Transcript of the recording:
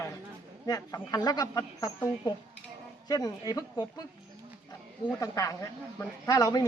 เนี่ยสำคัญแล้วก็ศัตรูกบ เช่นไอ้พึกกบพึก ปูต่างๆเนี่ยมันถ้าเราไม่